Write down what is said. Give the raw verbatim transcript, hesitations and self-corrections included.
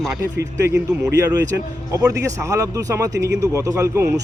মাঠে ফিরতে কিন্তু মরিয়া রয়েছেন। অপরদিকে সাহাল আব্দুল সামাদ, তিনি কিন্তু গতকালকে।